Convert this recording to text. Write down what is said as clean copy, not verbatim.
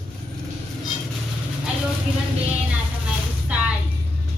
Hello Kiranben, આ તમારી સાડી.